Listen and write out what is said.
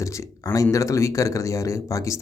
ஆனால் இந்த இடத்துல வீக்காக இருக்கிறது யார்? பாகிஸ்தான்.